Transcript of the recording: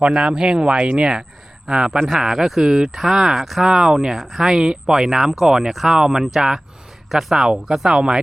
พอน้ำแห้งไวเนี่ย ปัญหาก็คือถ้าข้าวเนี่ยให้ปล่อยน้ำก่อนเนี่ยข้าวมันจะ กระเส่ากระเส่าหมาย